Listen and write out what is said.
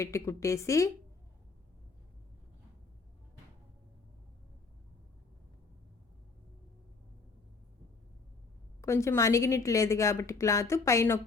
పెట్టి కుట్టేసి కొంచెం అణిగినట్లేదు కాబట్టి క్లాత్ పైన.